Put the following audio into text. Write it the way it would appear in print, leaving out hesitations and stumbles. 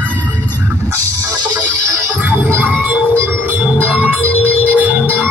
(no speech)